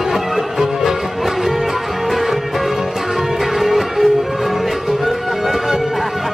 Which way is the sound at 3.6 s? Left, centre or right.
Centre.